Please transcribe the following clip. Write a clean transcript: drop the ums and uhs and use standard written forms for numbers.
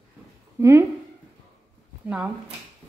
نعم.